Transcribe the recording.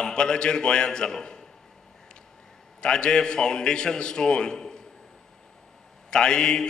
एग्जाम्पलाचेर गोंयांत जालो. ताजें फावंडेशन स्टोन ताई.